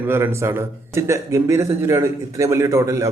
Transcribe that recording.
80 റൺസാണ്. സച്ചിന്റെ ഗംഭീര സെഞ്ചുറിയാണ് ഇത്രയും വലിയ ടോട്ടൽ.